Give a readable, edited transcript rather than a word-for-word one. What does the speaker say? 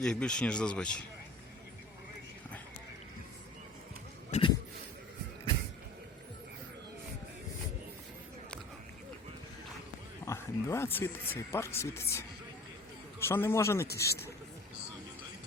Їх більше, ніж зазвичай. А, два світиться, і парк світиться. Що не може не тішити.